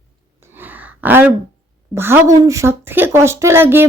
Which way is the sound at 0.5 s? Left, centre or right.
Centre.